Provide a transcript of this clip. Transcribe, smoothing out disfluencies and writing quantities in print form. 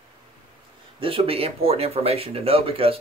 This will be important information to know because